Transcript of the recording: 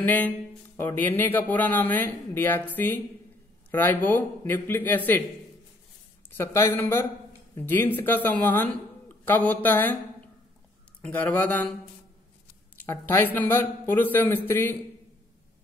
और डीएनए का पूरा नाम है deoxy ribo nucleic acid. 27 number, jeans का संवहन कब होता है? गर्भाधान। 28 नंबर, पुरुष एवं स्त्री।